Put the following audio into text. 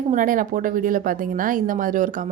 இதுக்கு முன்னாடி நான் போட்ட வீடியோவில் பார்த்தீங்கன்னா இந்த மாதிரி ஒரு